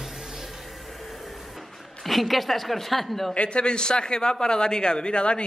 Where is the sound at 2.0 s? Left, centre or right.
Centre.